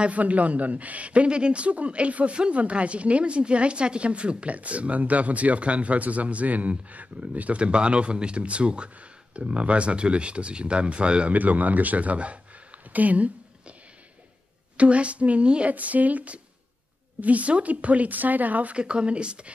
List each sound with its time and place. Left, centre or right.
0.0 s a man's voice: right
11.3 s speech: right
12.9 s a sound: right
14.8 s a man's voice: right
15.7 s a man's voice: right
18.8 s speech: right